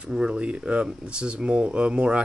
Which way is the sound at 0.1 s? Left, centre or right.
Right.